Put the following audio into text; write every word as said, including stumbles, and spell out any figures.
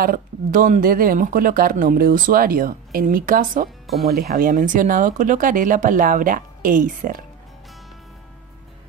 Donde debemos colocar nombre de usuario. En mi caso, como les había mencionado, colocaré la palabra Acer.